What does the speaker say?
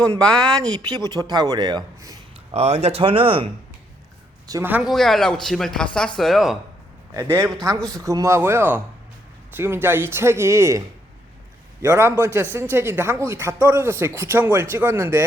많이 피부 좋다고 그래요. 이제 저는 지금 한국에 가려고 짐을 다 쌌어요. 내일부터 한국에서 근무하고요. 지금 이제 이 책이 11번째 쓴 책인데 한국이 다 떨어졌어요. 9,000권을 찍었는데.